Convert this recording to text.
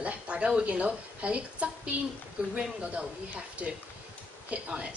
咧，大家會見到喺側邊個 rim 嗰度，you have to hit on it。